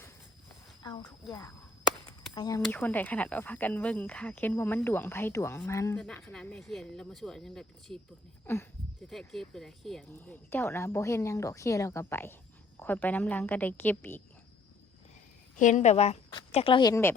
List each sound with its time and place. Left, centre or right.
1.3 s speech: centre
15.5 s a woman's voice: left; by 17.2 s centre